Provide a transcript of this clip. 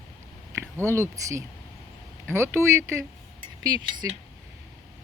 Голубці. Готуєте в пічці.